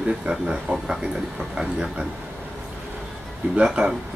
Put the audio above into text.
Madrid karena kontraknya nggak diperpanjangkan. Di belakang.